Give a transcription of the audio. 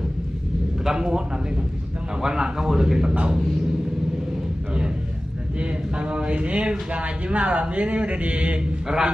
Ketemu nanti. Ketemu. Kawan langkah udah kita tahu. Iya. Berarti kalau ini Bang Haji mah alhamdulillah ini udah di Gerak.